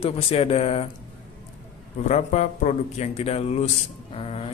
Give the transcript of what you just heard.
Itu pasti ada beberapa produk yang tidak lulus.